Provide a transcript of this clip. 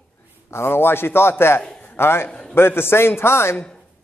I don't know why she thought that. All right? But at the same time,